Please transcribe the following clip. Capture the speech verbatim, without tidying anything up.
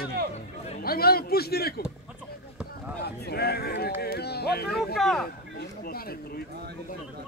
Ajmo, ajmo, pušti rekao! Ote ruka!